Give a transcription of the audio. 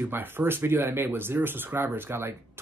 My first video that I made with 0 subscribers got like